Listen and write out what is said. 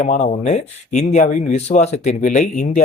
ஒன்று. இந்தியாவின் விசுவாசத்தின் விலை. இந்தியா.